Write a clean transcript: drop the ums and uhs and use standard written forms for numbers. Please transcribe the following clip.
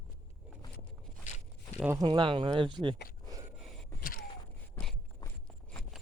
แล้วข้างล่างนะ FC.